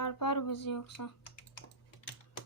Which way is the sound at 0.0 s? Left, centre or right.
Left.